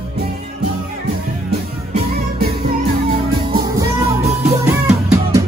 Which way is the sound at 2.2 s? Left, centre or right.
Right.